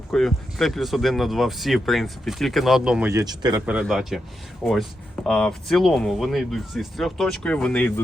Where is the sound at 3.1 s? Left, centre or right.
Centre.